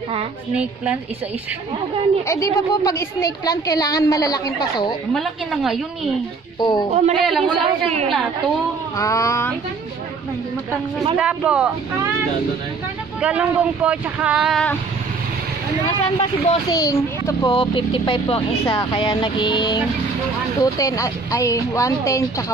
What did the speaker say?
Ha? Snake plant, isa-isa. Eh, di ba po pag snake plant, kailangan malalaking paso? Malaki na nga yun eh. Oo. Oh, Kaya lang, wala siyang plato. Ah. Matanggal. Isda po. Galunggong po, tsaka... Ano, nasaan ba si Bossing? Ito po, 55 po ang isa. Kaya naging 210, ay 110 tsaka.